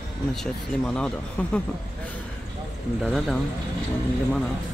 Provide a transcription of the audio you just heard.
Начать с лимонада. Да-да-да, лимонад.